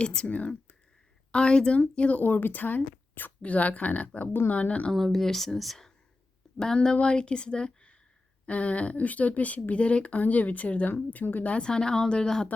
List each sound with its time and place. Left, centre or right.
0.0 s a woman's voice: left
0.3 s speech: left
1.3 s a woman's voice: left
1.7 s speech: left
3.4 s speech: left
4.9 s speech: centre
7.0 s a woman's voice: left
11.6 s a woman's voice: centre